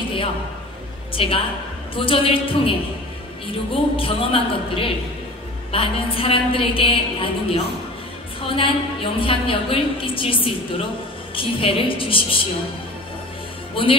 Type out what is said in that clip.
되어 제가 도전을 통해 이루고 경험한 것들을 많은 사람들에게 나누며 선한 영향력을 끼칠 수 있도록 기회를 주십시오. 오늘.